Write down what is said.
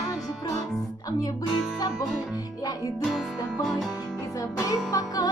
Как же просто мне быть собой, я иду с тобой и забыв покой.